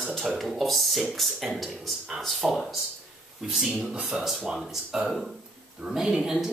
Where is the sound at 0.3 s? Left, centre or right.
Centre.